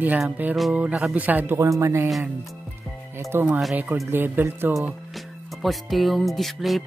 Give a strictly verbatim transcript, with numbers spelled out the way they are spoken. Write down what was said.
Pero nakabisado ko naman na yan. Ito, mga record label to. Tapos ito yung display.